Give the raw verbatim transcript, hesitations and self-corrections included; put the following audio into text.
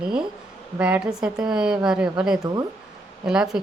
Batteries అయితే వారు ఇవ్వలేదు. ఇలా.